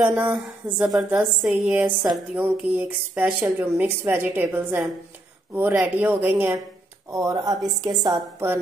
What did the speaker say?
ना ज़बरदस्त से ये सर्दियों की एक स्पेशल जो मिक्स वेजिटेबल्स हैं वो रेडी हो गई हैं। और अब इसके साथ।